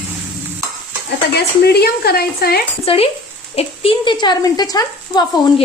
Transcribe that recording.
आता gas medium करायचा आहे. खिचडी एक 3 ते 4 मिनिटं छान वाफवून घे.